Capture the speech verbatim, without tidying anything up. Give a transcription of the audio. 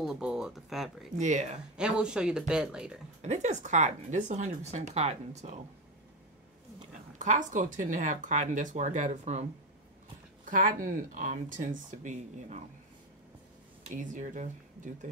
Of the fabric. Yeah. And we'll show you the bed later. I think that's cotton. This is one hundred percent cotton, so yeah. Costco tend to have cotton. That's where I got it from. Cotton um tends to be, you know, easier to do things.